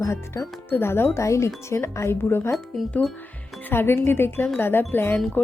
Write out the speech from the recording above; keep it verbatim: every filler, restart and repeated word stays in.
ভাতটা। তো দাদাও তাই লিখছেন আইবুড়ো ভাত, কিন্তু সাডেনলি দেখলাম দাদা প্ল্যান করে।